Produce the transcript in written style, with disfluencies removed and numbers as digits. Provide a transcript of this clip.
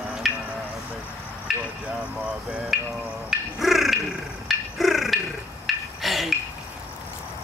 Hey.